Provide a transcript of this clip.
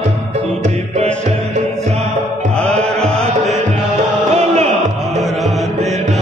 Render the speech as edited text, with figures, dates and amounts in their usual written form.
स्तुति प्रशंसा आराधना, बोलो आराधना।